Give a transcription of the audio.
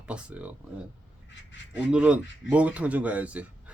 바빴어요. 예. 오늘은 목욕탕 좀 가야지.